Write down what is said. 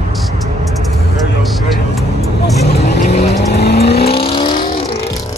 There you go. There you go.